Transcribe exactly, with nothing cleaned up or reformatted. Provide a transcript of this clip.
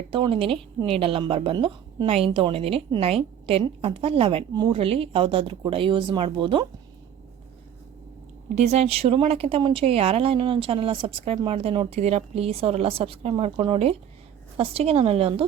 ತೊಗೊಂಡಿದ್ದೀನಿ. Needle number ಬಂದು nine ತೊಗೊಂಡಿದ್ದೀನಿ. ನೈನ್, ಟೆನ್ ಅಥವಾ ಲೆವೆನ್ ಮೂರಲ್ಲಿ ಯಾವುದಾದ್ರೂ ಕೂಡ ಯೂಸ್ ಮಾಡ್ಬೋದು. ಡಿಸೈನ್ ಶುರು ಮಾಡೋಕ್ಕಿಂತ ಮುಂಚೆ ಯಾರೆಲ್ಲ ಇನ್ನೂ ನನ್ನ ಚಾನಲ್ನ ಸಬ್ಸ್ಕ್ರೈಬ್ ಮಾಡದೆ ನೋಡ್ತಿದ್ದೀರಾ, ಪ್ಲೀಸ್ ಅವರೆಲ್ಲ ಸಬ್ಸ್ಕ್ರೈಬ್ ಮಾಡ್ಕೊಂಡು ನೋಡಿ. ಫಸ್ಟಿಗೆ ನಾನಲ್ಲಿ ಒಂದು.